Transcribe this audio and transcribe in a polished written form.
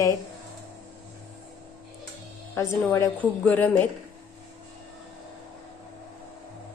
आहेत. अजून वड्या खूप गरम आहेत.